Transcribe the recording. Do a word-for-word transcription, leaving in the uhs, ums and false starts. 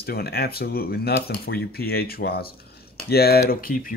Doing absolutely nothing for you pH wise. Yeah, it'll keep you